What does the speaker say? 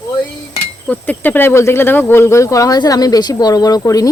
প্রত্যেকটা প্রায় বলতে গেলে দেখো গোল গোল করা হয়েছে, আমি বেশি বড় বড় করিনি।